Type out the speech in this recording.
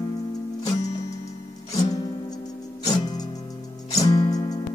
(no speech)